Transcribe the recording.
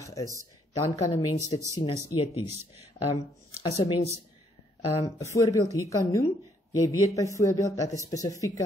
Is, dan kan 'n mens dit sien as eties. As 'n mens 'n voorbeeld hier kan noem, jy weet byvoorbeeld dat 'n spesifieke